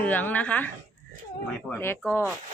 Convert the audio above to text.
ลืองนะคะ และก็